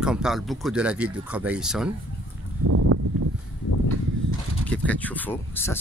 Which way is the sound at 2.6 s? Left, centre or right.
Right.